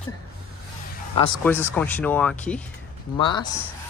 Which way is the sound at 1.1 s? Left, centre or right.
Centre.